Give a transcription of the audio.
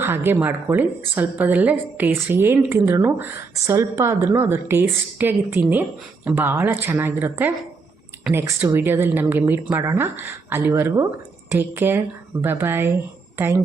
ಹಾಗೆ ಮಾಡ್ಕೊಳ್ಳಿ. ಸ್ವಲ್ಪದಲ್ಲೇ ಟೇಸ್ಟ್, ಏನು ತಿಂದ್ರೂ ಸ್ವಲ್ಪ ಆದ್ರೂ ಅದು ಟೇಸ್ಟಿಯಾಗಿ ತಿನ್ನಿ, ಭಾಳ ಚೆನ್ನಾಗಿರುತ್ತೆ. ನೆಕ್ಸ್ಟ್ ವೀಡಿಯೋದಲ್ಲಿ ನಮಗೆ ಮೀಟ್ ಮಾಡೋಣ. ಅಲ್ಲಿವರೆಗೂ take care, bye, thank.